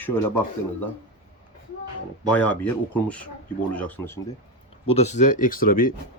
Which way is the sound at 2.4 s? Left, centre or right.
Centre.